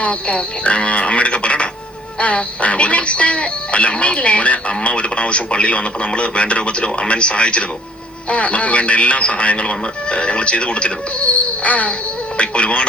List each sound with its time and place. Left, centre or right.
0.0 s speech: left